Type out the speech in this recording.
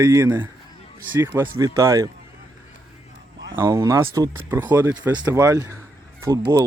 України. Всіх вас вітаю. А у нас тут проходить фестиваль футболу.